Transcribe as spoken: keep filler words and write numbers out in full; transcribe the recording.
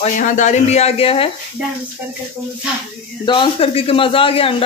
और यहाँ दारिम भी आ गया है। डांस कर कर मजा आ गया। डांस करके के मजा आ गया। अंडा।